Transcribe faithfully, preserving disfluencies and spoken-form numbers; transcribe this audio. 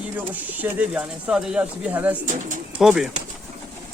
Bir kuş şey değil yani. Sadece hepsi bir hevestir. Hobi.